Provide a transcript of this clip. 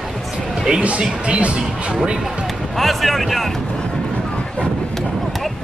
AC/DC Drink. Ozzy already got it.